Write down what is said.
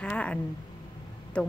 อันตรง